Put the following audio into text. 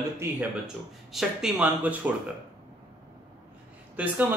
लगती है बच्चों, शक्तिमान को छोड़कर। तो इसका